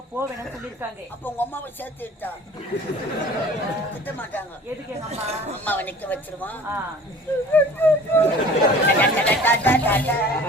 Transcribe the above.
போவேணும்னு சொல்லியிருக்காங்க. அப்ப உங்க அம்மாவை சேர்த்து விட்டா திட்ட மாட்டாங்க. எதுக்கு எங்க அம்மா? அம்மாவை நிக்க வச்சிருவான். ஆ.